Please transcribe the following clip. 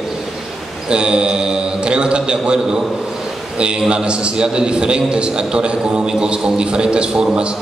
Creo estar de acuerdo en la necesidad de diferentes actores económicos con diferentes formas.